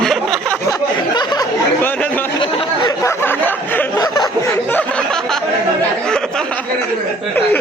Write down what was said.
परत.